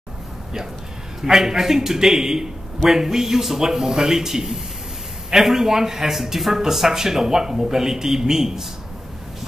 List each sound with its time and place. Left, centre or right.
1.2 s speech: centre